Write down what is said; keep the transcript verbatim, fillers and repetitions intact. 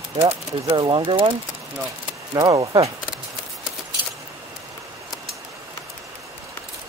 Yeah, is there a longer one? No. No.